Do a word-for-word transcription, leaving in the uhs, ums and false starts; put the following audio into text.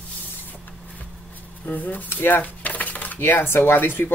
Mm-hmm. Yeah. Yeah. So while these people